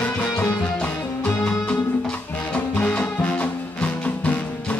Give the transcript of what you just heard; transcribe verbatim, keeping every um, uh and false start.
(no speech)